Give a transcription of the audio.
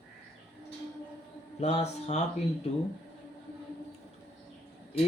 Plus half into.